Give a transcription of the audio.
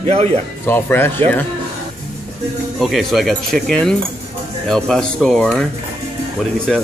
Yeah, oh yeah. It's all fresh, yeah? Okay, so I got chicken, El Pastor. What did he say?